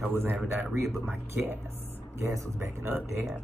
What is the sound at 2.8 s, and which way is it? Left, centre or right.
Speech, right.